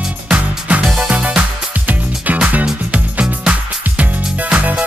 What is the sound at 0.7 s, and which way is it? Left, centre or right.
Music, right.